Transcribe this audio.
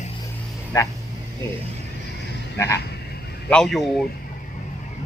นะ นี่ นะฮะ เราอยู่